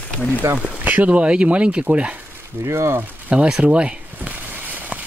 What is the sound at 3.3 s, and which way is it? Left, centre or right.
Speech, right.